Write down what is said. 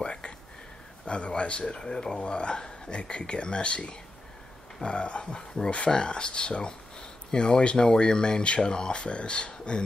Quick. Otherwise, it could get messy real fast. So you always know where your main shutoff is.